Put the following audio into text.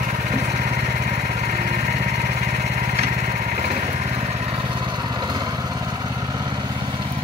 (no speech)